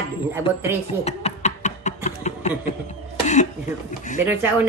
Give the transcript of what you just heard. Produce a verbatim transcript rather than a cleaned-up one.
Abot trese. Pero sa una.